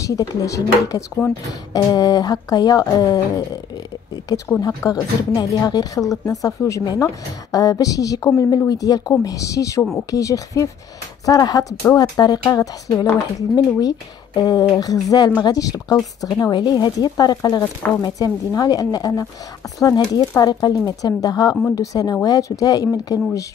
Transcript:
داك العجينة اللي كتكون هكايا كتكون هكا زربنا عليها، غير خلطنا صافي وجمعنا، باش يجيكم الملوي ديالكم هشيش وكيجي خفيف. صراحة تبعوا هاد الطريقة غتحصلوا على واحد الملوي غزال، ما غاديش تبقاو تستغناو عليه. هذه هي الطريقة اللي غتبقاو معتمدينها، لأن أنا أصلا هذه هي الطريقة اللي معتمدها منذ سنوات ودائما كنوجد.